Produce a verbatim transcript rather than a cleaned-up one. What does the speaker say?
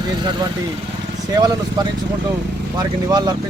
చేసినటువంటి సేవలను స్మరించుకుంటూ వారికి నివాళులు అర్పించ.